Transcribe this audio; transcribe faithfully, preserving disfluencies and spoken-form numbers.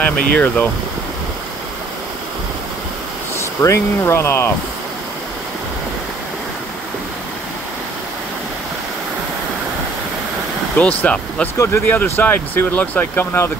Time of year though. Spring runoff. Cool stuff. Let's go to the other side and see what it looks like coming out of the